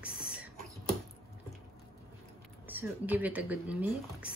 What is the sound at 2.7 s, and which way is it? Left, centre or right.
Speech, centre.